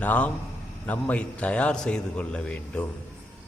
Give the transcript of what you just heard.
நாம் நம்மை தயார் செய்து கொள்ள வேண்டும்.